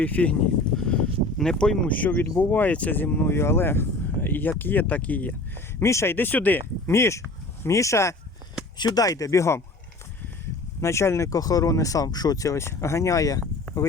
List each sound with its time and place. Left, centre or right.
0.0 s speech: centre
0.8 s a sound: centre
2.0 s speech: left
5.8 s speech: left
6.1 s speech: left
8.8 s speech: left
10.8 s speech: left